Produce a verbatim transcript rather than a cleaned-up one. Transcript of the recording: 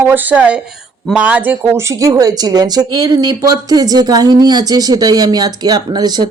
অমাবস্যায় মা যে কৌশিকী হয়েছিলেন, সে এর নেপথ্যে যে কাহিনী আছে সেটাই আমি আজকে আপনাদের সাথে।